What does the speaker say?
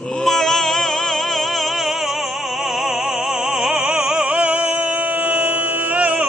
Malá.